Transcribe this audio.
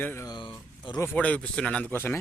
Roof కూడా చూపిస్తున్నాను అందుకోసమే.